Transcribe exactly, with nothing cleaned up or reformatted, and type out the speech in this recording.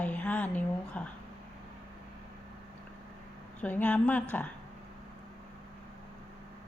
ห้านิ้วค่ะ สวยงามมากค่ะ